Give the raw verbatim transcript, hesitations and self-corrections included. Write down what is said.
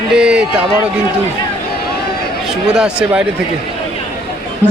আবারও কিন্তু শুভদা আসছে বাইরে থেকে।